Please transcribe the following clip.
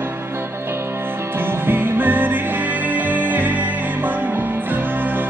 तू ही मेरी मंजिल।